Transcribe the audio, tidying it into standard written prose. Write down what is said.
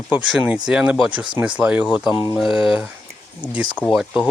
По пшениці я не бачу смисла його там дискувати. Того.